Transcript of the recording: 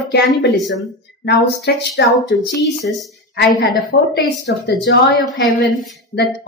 Cannibalism now stretched out to Jesus, I had a foretaste of the joy of heaven that